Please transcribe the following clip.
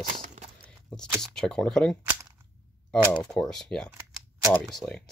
Let's just check corner cutting. Oh, of course, yeah. Obviously.